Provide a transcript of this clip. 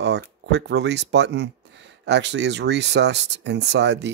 Quick release button actually is recessed inside the